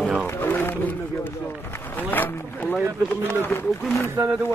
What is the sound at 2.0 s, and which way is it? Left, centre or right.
Speech, left.